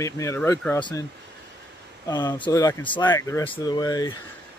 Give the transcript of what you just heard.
Meet me at a road crossing so that I can slack the rest of the way.